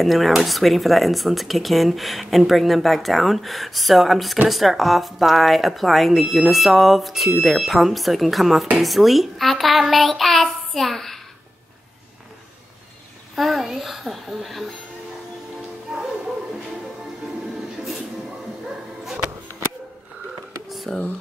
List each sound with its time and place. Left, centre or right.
0.0 s speech: centre
13.4 s speech: centre
15.9 s music: centre
20.6 s a sound: centre